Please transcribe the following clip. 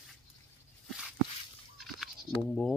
44.